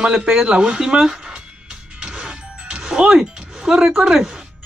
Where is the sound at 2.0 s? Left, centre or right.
Centre.